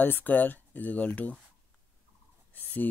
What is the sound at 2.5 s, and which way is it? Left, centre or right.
Speech, left.